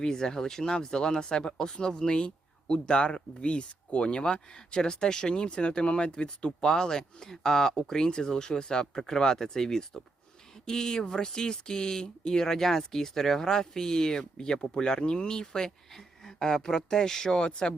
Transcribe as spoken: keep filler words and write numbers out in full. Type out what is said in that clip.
Дивізія Галичина взяла на себе основний удар військ Конєва через те, що німці на той момент відступали, а українці залишилися прикривати цей відступ. І в російській і радянській історіографії є популярні міфи е, про те, що це.